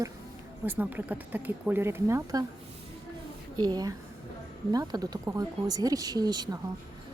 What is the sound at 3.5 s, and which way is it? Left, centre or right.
Speech, centre.